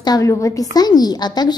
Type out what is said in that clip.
Ставлю в описании, а также